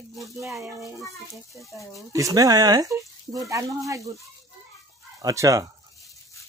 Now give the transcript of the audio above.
गुट में आया है, इसी। किसमें आया है? गुट, आत्मसहायक गुट। अच्छा।